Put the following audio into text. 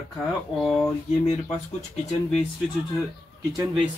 रखा है। और ये मेरे पास कुछ किचन वेस्ट।